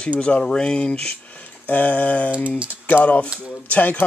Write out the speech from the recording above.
He was out of range and got off Tank.